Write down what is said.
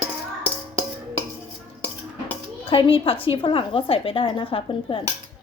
ใครมีผักชีฝรั่งก็ใส่ไปได้นะคะเพื่อนๆ